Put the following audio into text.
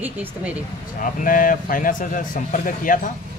किस्त मेरी। आपने फाइनेंसर से संपर्क किया था?